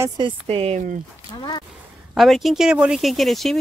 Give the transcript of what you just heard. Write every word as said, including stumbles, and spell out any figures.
Este... A ver, ¿quién quiere boli y quién quiere chibi?